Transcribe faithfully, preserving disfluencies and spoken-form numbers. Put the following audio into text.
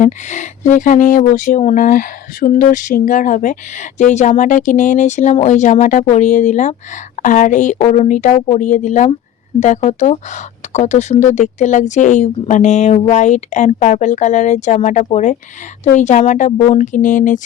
যেখানে বসে ওনার সুন্দর সিঙ্গার হবে। যেই জামাটা কিনে এনেছিলাম ওই জামাটা পরিয়ে দিলাম, আর এই ওড়নিটাও পরিয়ে দিলাম। দেখো তো কত সুন্দর দেখতে লাগছে এই মানে white and purple কালারের জামাটা পরে। তো এই জামাটা বোন কিনে এনেছে।